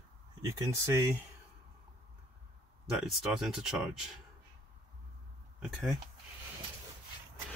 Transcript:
You can see that it's starting to charge. Okay.